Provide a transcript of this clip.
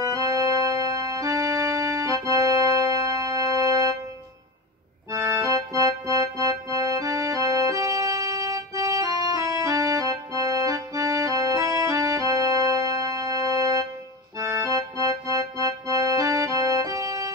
(no speech)